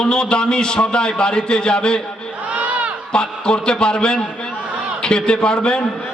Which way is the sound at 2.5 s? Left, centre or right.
Right.